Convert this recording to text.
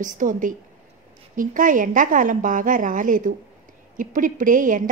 కురుస్తోంది. ఇంకా ఎండాకాలం బాగా రాలేదు. ఇప్పుడిప్పుడే ఎండ.